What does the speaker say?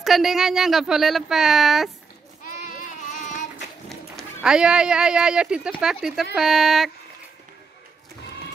Gandengannya nggak boleh lepas. Ayo, ayo, ayo, ayo, ditebak, ditebak.